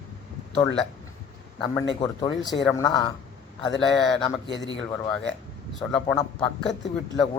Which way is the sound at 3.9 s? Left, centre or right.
Centre.